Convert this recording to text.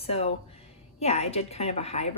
So yeah, I did kind of a hybrid.